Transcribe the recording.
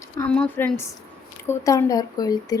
ஆமாம் ஃப்ரெண்ட்ஸ், கூத்தாண்டவர் கோயில்.